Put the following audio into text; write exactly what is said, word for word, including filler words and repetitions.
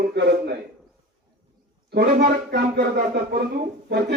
करत नाही. थोडंफार काम करत असतात, परंतु प्रत्येक.